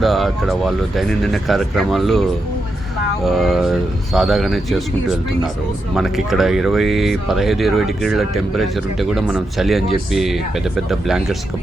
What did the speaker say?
అక్కడ వాళ్ళు దైనందిన కార్యక్రమాలు సాదాగానే చేసుకుంటూ వెళ్తున్నారు. మనకి ఇక్కడ 15-20 డిగ్రీల టెంపరేచర్ ఉంటే కూడా మనం చలి అని చెప్పి పెద్ద పెద్ద బ్లాంకెట్స్.